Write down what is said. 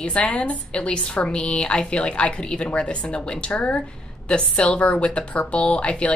Season. At least for me, I feel like I could even wear this in the winter. The silver with the purple, I feel like